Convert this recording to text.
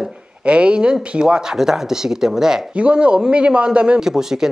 A는 B와 다르다는 뜻이기 때문에 이거는 엄밀히 말한다면 이렇게 볼 수 있겠네요.